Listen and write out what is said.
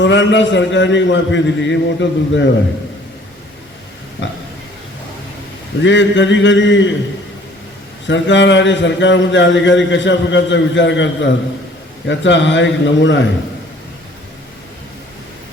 चोरांना सरकारने माफी दिली, हे मोठं दुर्दैव आहे. म्हणजे कधी कधी सरकार आणि सरकारमध्ये अधिकारी कशा प्रकारचा विचार करतात याचा हा एक नमुना आहे.